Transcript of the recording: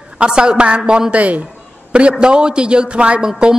អត់សូវបានបុណ្យទេ។ ប្រៀបដូចជាយើងថ្វាយបង្គំ។